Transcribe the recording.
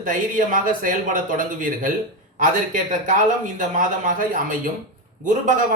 தைரியமாக செயல்பட தொடங்குவீர்கள். அதற்கேற்ற காலம் இந்த மாதமாக அமையும். குரு பகவான்.